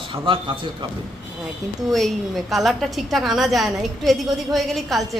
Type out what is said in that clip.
সাদা কাঁচের কাপে। হ্যাঁ, কিন্তু এই কালারটা ঠিকঠাক আনা যায় না, একটু এদিক ওদিক হয়ে গেলেই কালচে।